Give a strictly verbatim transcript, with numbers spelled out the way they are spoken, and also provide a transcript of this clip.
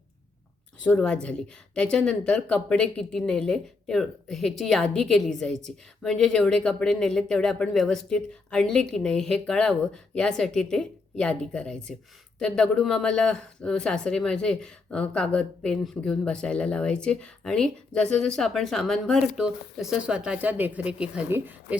सुरुवात झाली. त्याच्यानंतर कपडे किती नेले ते ह्याची यादी केली जायची. म्हणजे जेवढे कपडे नेले तेवढे आपण व्यवस्थित आणले की नाही हे कळावं यासाठी ते यादी करायचे. तर दगडू मामाला सासरे माझे कागद पेन घेऊन बसायला लावायचे आणि जसं जसं आपण सामान भरतो तसं स्वतःच्या देखरेखीखाली ते.